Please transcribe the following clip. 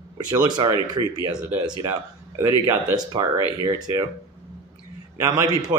Which it looks already creepy as it is, you know. And then you got this part right here too. Now it might be pointing.